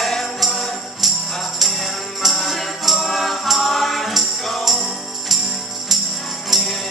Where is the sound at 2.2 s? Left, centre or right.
Centre.